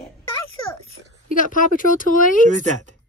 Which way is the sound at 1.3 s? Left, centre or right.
Left.